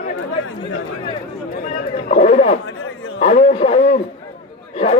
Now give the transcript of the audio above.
কইরাম আমি শাহিন।